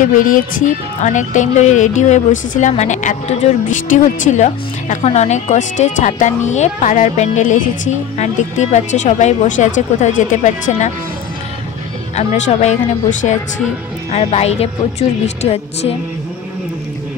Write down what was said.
বেরিয়েছি, অনেক টাইম ধরে রেডি হয়ে বসেছিলাম, মানে এত জোর বৃষ্টি হচ্ছিল। এখন অনেক কষ্টে ছাতা নিয়ে পাড়ার প্যান্ডেলে এসেছি। আর দেখতেই পাচ্ছ সবাই বসে আছে, কোথাও যেতে পারছে না। আমরা সবাই এখানে বসে আছি আর বাইরে প্রচুর বৃষ্টি হচ্ছে।